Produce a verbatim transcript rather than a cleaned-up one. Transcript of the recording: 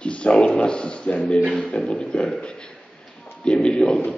Ki savunma sistemlerimizde bunu gördük. Demiryolu.